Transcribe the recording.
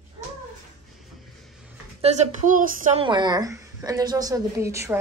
There's a pool somewhere, and there's also the beach right.